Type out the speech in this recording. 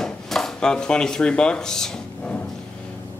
About 23 bucks.